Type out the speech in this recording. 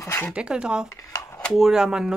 Einfach den Deckel drauf. Oder man